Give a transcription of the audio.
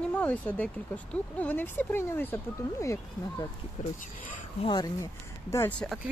Приймалися декілька штук. Ну, вони всі прийнялися, потім, ну, як на грядки, коротше, гарні. Далі.